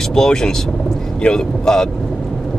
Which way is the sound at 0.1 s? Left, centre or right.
Centre.